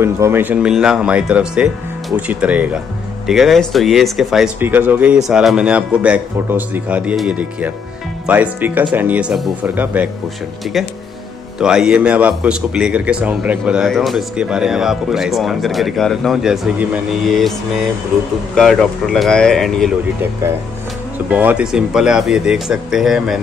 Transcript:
Information मिलना हमारी तरफ से उचित रहेगा। ठीक है गाइस, तो ये इसके 5 स्पीकर्स हो गए। ये सारा मैंने आपको बैक फोटोज दिखा दिया, ये देखिए आप 5 स्पीकर्स एंड ये सब वूफर का बैक पोर्शन। ठीक है, तो आइए मैं अब आपको इसको प्ले करके साउंड ट्रैक बताता हूँ और इसके बारे में आपको इसको ऑन करके दिखा रहा हूँ। जैसे कि मैंने ये इसमें ब्लूटूथ का अडॉप्टर लगाया है एंड ये लॉजिटेक का है। तो बहुत ही सिंपल है, आप ये देख सकते हैं। मैंने